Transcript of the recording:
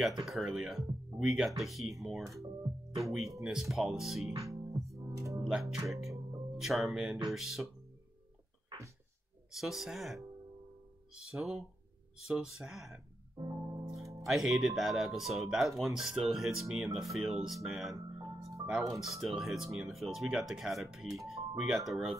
Got the Kirlia. We got the Heatmor. The Weakness Policy. Electric. Charmander. So sad. So sad. I hated that episode. That one still hits me in the feels, man. That one still hits me in the feels. We got the Caterpie. We got the Rotom.